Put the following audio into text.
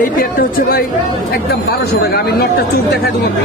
এই পেয়ারটা হচ্ছে ভাই একদম 1200 টাকা। আমি নটটা চোখ দেখাই দেবো।